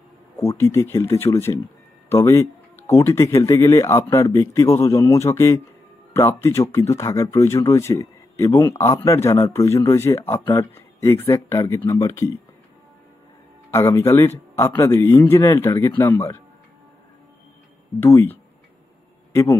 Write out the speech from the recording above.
কোটিতে খেলতে চলেছেন। তবে কোটিতে খেলতে গেলে আপনার ব্যক্তিগত জন্মছকে প্রাপ্তিযোগ কিন্তু থাকার প্রয়োজন রয়েছে এবং আপনার জানার প্রয়োজন রয়েছে আপনার exact target number কী। আগামীকালের আপনাদের in general target number 2 এবং